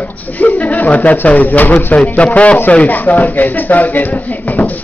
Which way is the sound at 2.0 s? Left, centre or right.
Left.